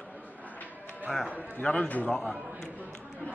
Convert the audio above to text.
哎呀，底下都是酒糟啊。